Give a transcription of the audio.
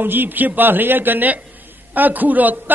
ကြီးဖြစ်ပါလျက်ကနဲ့ အခုတော့